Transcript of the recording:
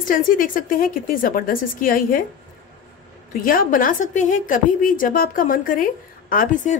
Consistency देख सकते हैं कितनी ज़बरदस्त इसकी आई है। तो यह आप बना सकते हैं कभी भी जब आपका मन करे, आप इसे।